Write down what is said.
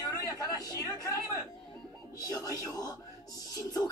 緩やかなヒルクライム。やばいよ、心臓。